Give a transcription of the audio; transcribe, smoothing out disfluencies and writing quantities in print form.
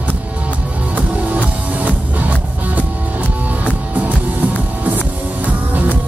(no speech)